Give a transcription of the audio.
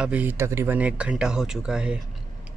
अभी तकरीबन 1 घंटा हो चुका है।